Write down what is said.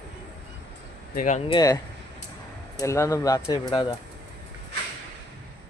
ಈಗ ಹಂಗೆ ಎಲ್ಲನೂ ಆಚೆ ಬಿಡೋದ.